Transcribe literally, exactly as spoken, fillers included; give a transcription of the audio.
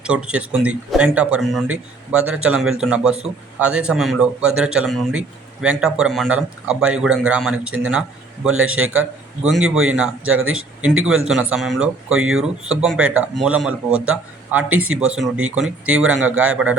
చోటు చేసుకుంది. వెంకటాపురం నుండి భద్రాచలం వెళ్తున్న బస్సు అదే సమయంలో భద్రాచలం నుండి వెంకటాపురం మండలం అబ్బాయిగూడెం గ్రామానికి చెందిన బొల్లె శేఖర్, గొంగిబోయిన జగదీష్ ఇంటికి వెళ్తున్న సమయంలో కొయ్యూరు సుబ్బంపేట మూలమలుపు వద్ద ఆర్టీసీ బస్సును ఢీకొని తీవ్రంగా గాయపడడం.